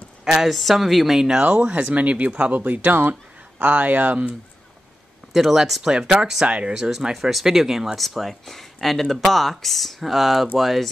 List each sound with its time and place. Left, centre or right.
0.2 s a sound: centre
0.5 s speech: centre
1.1 s speech: centre
1.4 s speech: right
2.5 s speech: right
5.3 s speech: centre
6.4 s speech: right
6.7 s speech: centre
8.0 s speech: centre